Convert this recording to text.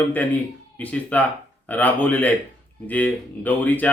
त्यांनी विशेषतः राबवलेले आहेत, जे गौरीच्या.